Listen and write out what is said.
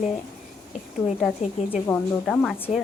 একটু এটা থেকে যে গন্ধটা মাছের।